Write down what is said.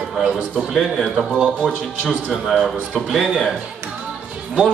Выступление. Это было очень чувственное выступление.